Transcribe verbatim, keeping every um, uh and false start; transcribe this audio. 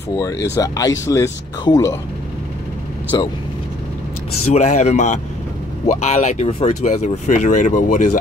For it's an iceless cooler. So this is what I have in my, what I like to refer to as a refrigerator, but what is an